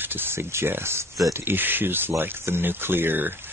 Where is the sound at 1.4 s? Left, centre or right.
Right.